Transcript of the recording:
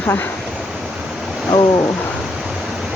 ค่ะ โอ้